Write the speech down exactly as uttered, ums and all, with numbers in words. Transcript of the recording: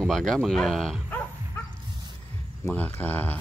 Umaga mga mga ka.